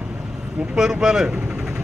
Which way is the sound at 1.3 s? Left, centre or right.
Right.